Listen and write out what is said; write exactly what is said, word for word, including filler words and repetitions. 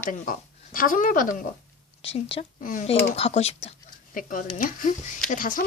받은 거. 다 선물 받은 거. 진짜? 응, 나 이거 갖고 싶다. 됐거든요. 이거 다 선물.